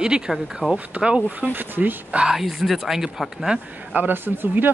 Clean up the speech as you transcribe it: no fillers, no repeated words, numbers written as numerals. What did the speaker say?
Edeka gekauft, 3,50 Euro. Ah, hier sind jetzt eingepackt, ne? Aber das sind so wieder.